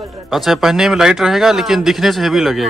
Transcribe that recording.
अच्छा, पहनने में लाइट रहेगा लेकिन दिखने से हेवी लगेगा।